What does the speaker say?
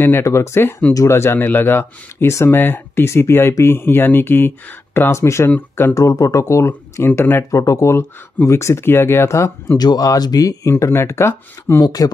Network से जुड़ा जाने लगा। इस समय TCP/IP यानी कि transmission control protocol, internet protocol विकसित किया गया था, जो आज भी इंटरनेट का मुख्य।